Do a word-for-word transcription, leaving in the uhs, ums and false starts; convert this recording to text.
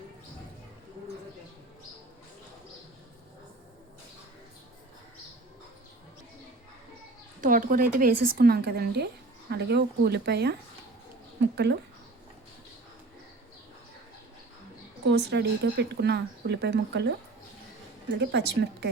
తోటకూర అయితే వేసేసుకున్నాం కదండి. అలాగే ఒక ఉల్లిపాయ ముక్కలు కోసి రెడీగా పెట్టుకున్న ఉల్లిపాయ ముక్కలు, అలాగే పచ్చిమిరపకాయ.